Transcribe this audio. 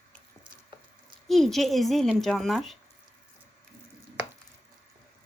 İyice ezelim canlar.